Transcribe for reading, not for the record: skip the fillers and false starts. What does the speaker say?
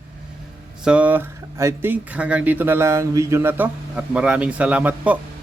So, I think hanggang dito na lang video na to at maraming salamat po.